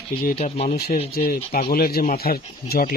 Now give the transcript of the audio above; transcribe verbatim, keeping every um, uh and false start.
এই যে এটা মানুষের যে পাগলের যে মাথার জট।